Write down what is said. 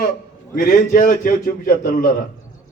మీరు ఏం చేయాలో చేసి చూపించారు తల్లులారా.